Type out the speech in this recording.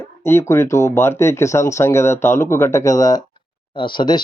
ಈ ಕುರಿತು ಭಾರತೀಯ ಕಿಸಾನ್ ಸಂಘದ ತಾಲೂಕು ಘಟಕದ ಸದಸ್ಯ.